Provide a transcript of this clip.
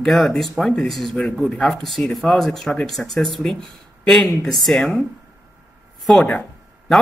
Gather at this point, this is very good. You have to see the files extracted successfully in the same folder. Now